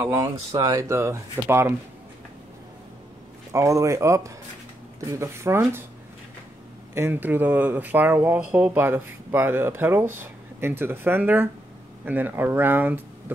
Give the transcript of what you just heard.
Alongside the bottom, all the way up through the front, in through the firewall hole by the pedals, into the fender, and then around the